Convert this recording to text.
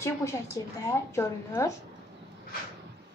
Ki, bu şəkildə görünür.